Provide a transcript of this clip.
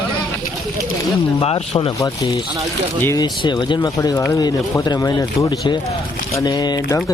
1225 જેવી છે. વજનમાં થોડી હળવી ને ફોતરે મહિને ધૂળ છે અને ડંક.